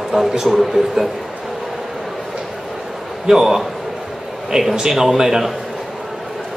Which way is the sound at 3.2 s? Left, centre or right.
Centre.